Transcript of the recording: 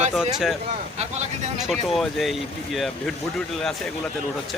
তো হচ্ছে ছোট যে ভুটভুটি আছে এগুলাতে লোড হচ্ছে।